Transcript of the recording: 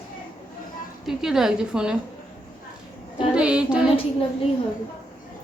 ঠিকই লাগছে ফোনে, কিন্তু এইটা ঠিক লাগলেই হবে।